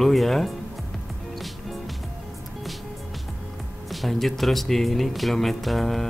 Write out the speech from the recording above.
Ya. Lanjut terus di ini kilometer.